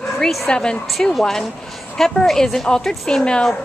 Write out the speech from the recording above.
3721. Pepper is an altered female.